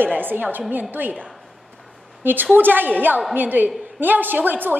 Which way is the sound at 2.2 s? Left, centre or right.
Right.